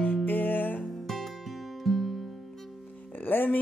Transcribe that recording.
Yeah. Let me.